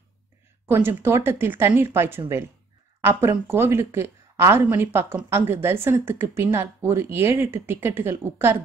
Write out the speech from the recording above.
கொஞ்சம் தோட்டத்தில் தண்ணீர் பாய்ச்சும் வேலை. அப்புறம் கோவிலுக்கு 6 மணி பக்கம் அங்கு தரிசனத்துக்கு பின்னால் ஒரு 7-8 டிக்கெட்டுகள் உட்கார்ந்து.